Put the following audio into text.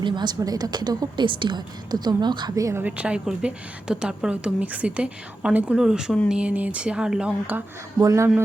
মাছ বলে, এটা খেতেও খুব টেস্টি হয়। তো তোমরাও খাবে, এভাবে ট্রাই করবে। তো তারপর ওই তো মিক্সিতে অনেকগুলো রসুন নিয়ে নিয়েছি আর লঙ্কা, বললাম না।